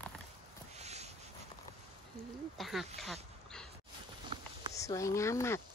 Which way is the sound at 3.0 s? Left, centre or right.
Centre.